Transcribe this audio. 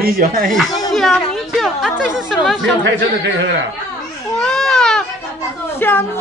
米酒，小米酒啊，这是什么？没有开车的可以喝了。哇，小。